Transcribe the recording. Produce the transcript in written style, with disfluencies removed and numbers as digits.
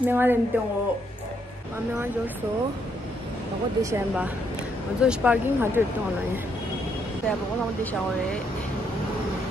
སྨན་ཁང་ལེན་སྟོན་འོ། ང་སྨན་ཁང་འབྱོར་སོང་། ལག་པ་བདེ་ཤ་ཡིན་པ། ང་ཚོ་པར་ཀིང་ག་འདྲ་གཏོང་ལ་ཡིན། དེ་བ་གོ་ཚང་མ་བདེ་ཤ་འོ་རེད།